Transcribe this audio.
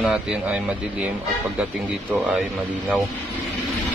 Natin ay madilim at pagdating dito ay malinaw.